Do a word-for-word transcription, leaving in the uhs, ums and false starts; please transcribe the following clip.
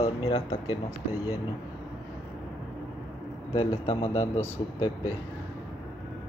Dormir hasta que no esté lleno. Entonces le estamos dando su pepe.